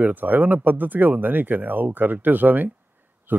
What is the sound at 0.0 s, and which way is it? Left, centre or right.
Speech, right.